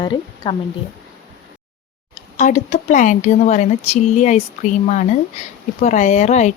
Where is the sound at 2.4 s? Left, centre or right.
Left.